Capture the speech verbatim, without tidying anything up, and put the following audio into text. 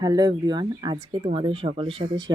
Hello everyone, আজকে তোমাদের সকলের সাথে।